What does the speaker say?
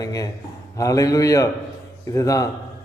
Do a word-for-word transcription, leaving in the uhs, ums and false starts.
ஹல்லேலூயா. இதுதான்.